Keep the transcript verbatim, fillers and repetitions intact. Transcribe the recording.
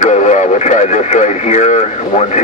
Go, uh, we'll try this right here. One, two.